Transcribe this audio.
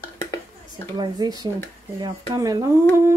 Civilization, we have come a long